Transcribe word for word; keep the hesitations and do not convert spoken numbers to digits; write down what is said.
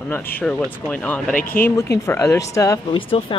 I'm not sure what's going on, but I came looking for other stuff, but we still found